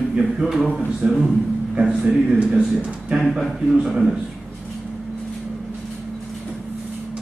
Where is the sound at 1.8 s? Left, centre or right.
Centre.